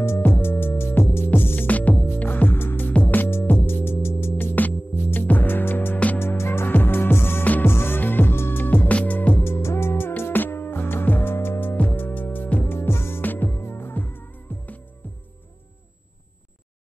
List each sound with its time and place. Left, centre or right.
0.2 s music: left
9.4 s music: left
13.2 s music: left